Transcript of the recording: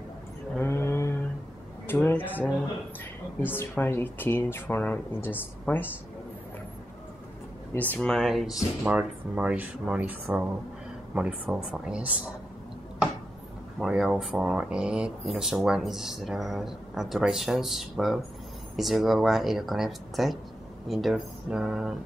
To is five king for in the space. Is my Mario for S. Mario for S. And also one is the alterations above. Is the one is the connect in the.